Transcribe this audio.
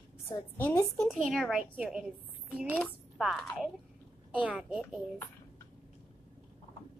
So it's in this container right here. It is Series 5, and it is